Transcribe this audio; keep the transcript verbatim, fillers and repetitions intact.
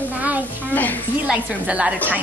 He likes worms a lot of times.